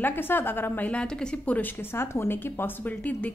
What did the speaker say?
के साथ, अगर आप महिला हैं तो किसी पुरुष के साथ होने की पॉसिबिलिटी दिख।